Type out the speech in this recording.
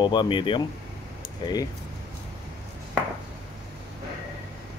Over medium. Okay.